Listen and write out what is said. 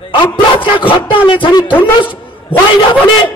अपराधका घटनाले छ नि थुन्नुहोस्, होइन भने।